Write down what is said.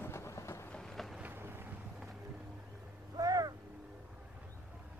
Clear.